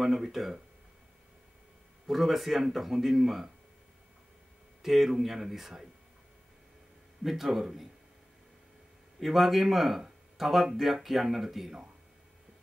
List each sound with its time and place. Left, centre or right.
0.0 s speech: centre
2.0 s speech: centre
4.8 s speech: centre
7.2 s speech: centre
9.2 s speech: centre